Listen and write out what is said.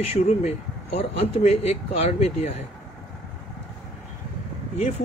शुरू में और अंत में एक कार्ड में दिया है। ये।